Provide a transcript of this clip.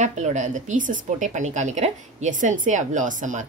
ஆப்பிளோட அந்த பீசஸ் போட்டே பண்ணி காமிக்கிறேன். எசன்ஸே அவ்வளோ அவசமாக.